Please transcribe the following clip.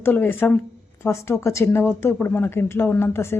ఒత్తులు వేసాం. ఫస్ట్ ఒక చిన్న ఒత్తు, ఇప్పుడు మనకి ఇంట్లో ఉన్నంతసేపు.